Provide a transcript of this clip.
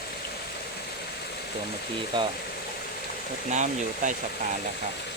ตัวเมื่อกี้ก็ มุดน้ำอยู่ใต้สะพานแล้วครับ